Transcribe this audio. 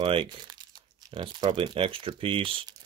Like, that's probably an extra piece.